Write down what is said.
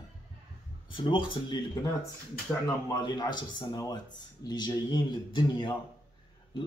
في الوقت اللي البنات تاعنا مالين 10 سنوات اللي جايين للدنيا.